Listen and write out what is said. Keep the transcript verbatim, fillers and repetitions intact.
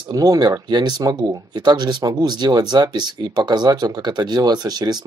Номер я не смогу. И также не смогу сделать запись и показать вам, как это делается через.